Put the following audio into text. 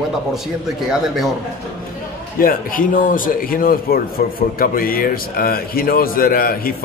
50% y que gane el mejor. Yeah, he knows. He knows for a couple of years. He knows that he.